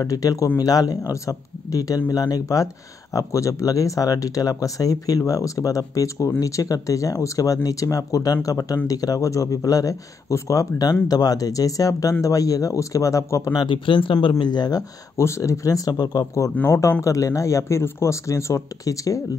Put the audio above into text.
Detail को मिला लें और सब डिटेल मिलाने के बाद आपको जब लगे सारा डिटेल आपका सही फिल हुआ है, उसके बाद आप पेज को नीचे करते जाएं। उसके बाद नीचे में आपको डन का बटन दिख रहा होगा जो अभी ब्लर है, उसको आप डन दबा दें। जैसे आप डन दबाइएगा उसके बाद आपको अपना रेफरेंस नंबर मिल जाएगा। उस रेफरेंस नंबर को आपको नोट डाउन कर लेना या फिर उसको स्क्रीनशॉट खींच के।